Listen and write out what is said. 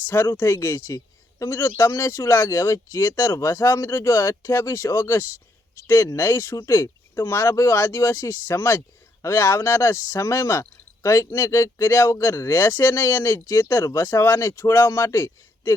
શરૂ થઈ ગઈ છે. તો મિત્રો, તમને શું લાગે, હવે ચૈતર વસાવા મિત્રો જો 28 ઓગસ્ટે નહીં છૂટે તો મારા ભાઈઓ, આદિવાસી સમાજ હવે આવનારા સમયમાં કંઈક ને કંઈક કર્યા વગર રહેશે નહીં અને ચૈતર વસાવાને છોડાવવા માટે તે